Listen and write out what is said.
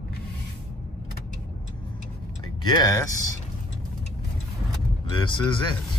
I guess this is it.